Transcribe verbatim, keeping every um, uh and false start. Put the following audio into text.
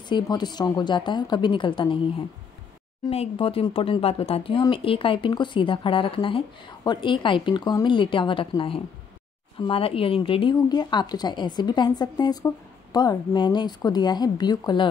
इससे बहुत स्ट्रॉन्ग हो जाता है और कभी निकलता नहीं है। मैं एक बहुत इंपॉर्टेंट बात बताती हूँ, हमें एक आई पिन को सीधा खड़ा रखना है और एक आई पिन को हमें लेटा हुआ रखना है। हमारा इयररिंग रेडी हो गया। आप तो चाहे ऐसे भी पहन सकते हैं इसको, पर मैंने इसको दिया है ब्लू कलर।